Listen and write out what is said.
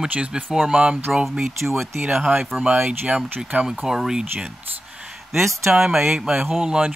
Which is before Mom drove me to Athena High for my Geometry Common Core Regents. This time I ate my whole lunch.